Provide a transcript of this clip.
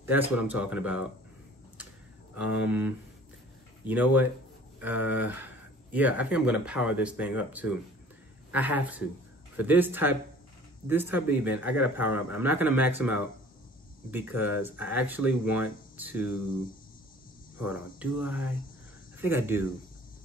That's what I'm talking about. You know what? Yeah, I think I'm gonna power this thing up too. I have to. For this type of event, I gotta power up. I'm not gonna max them out because I actually want to, hold on, do I? I think I do.